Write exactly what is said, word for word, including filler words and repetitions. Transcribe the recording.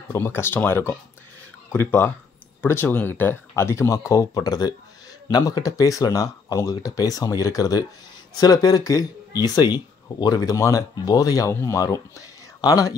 ரொம்ப கஷ்டமாக இருக்கும். குறிப்பாக பிடிச்சவங்கக்கிட்ட அதிகமாக கோவப்படுறது, நம்மக்கிட்ட பேசலைன்னா அவங்கக்கிட்ட பேசாமல் இருக்கிறது. சில பேருக்கு இசை ஒரு விதமான போதையாகவும் மாறும். ஆனால்.